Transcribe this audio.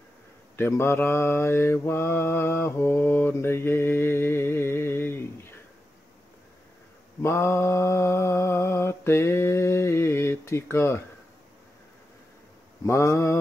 Te marae waho nei e. Mā te tika. Mā.